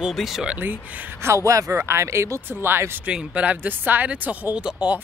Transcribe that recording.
Will be shortly. However, I'm able to live stream, but I've decided to hold off.